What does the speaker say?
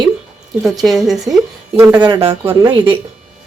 ఇది వచ్చేసేసి గుంటగలడాకు అన్న ఇదే.